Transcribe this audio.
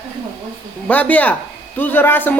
बाबिया, तू जर असं.